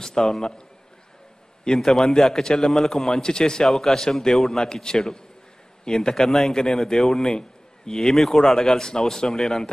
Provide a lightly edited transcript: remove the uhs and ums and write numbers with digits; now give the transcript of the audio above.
చూస్తా ఉన్నా. ఇంతమంది అక్క చెల్లెమ్మలకు మంచి చేసే అవకాశం దేవుడు నాకు ఇచ్చాడు. ఇంతకన్నా ఇంకా నేను దేవుణ్ణి ఏమీ కూడా అడగాల్సిన అవసరం లేనంత.